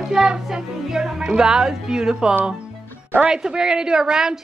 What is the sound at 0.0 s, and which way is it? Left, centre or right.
Music, centre.